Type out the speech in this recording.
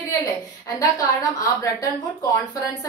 ശരിയല്ലേ? എന്താ കാരണം? ആ Bretton would conference.